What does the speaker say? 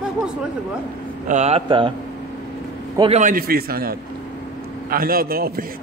Pagou os dois agora. Ah, tá. Qual que é mais difícil, Arnaldo? Arnaldo não, Alberto.